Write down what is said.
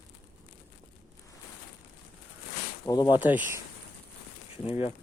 Oğlum ateş. Şunu bir yap.